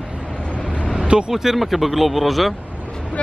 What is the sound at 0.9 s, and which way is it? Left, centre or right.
Vehicle, right.